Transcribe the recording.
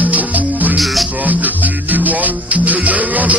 Por su belleza que sin igual, ella es la